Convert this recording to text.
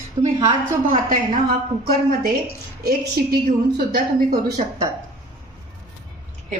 तुम्ही हा जो भात आहे ना, हा कुकरमध्ये एक शिटी घेऊन सुद्धा तुम्ही करू शकतात. हे.